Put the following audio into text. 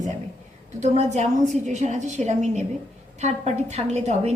যাবে। তো তোমরা যেমন সিচুয়েশান আছে সেরমই নেবে, থার্ড পার্টি থাকলে তবেই।